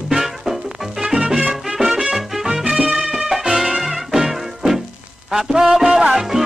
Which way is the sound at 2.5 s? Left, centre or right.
Right.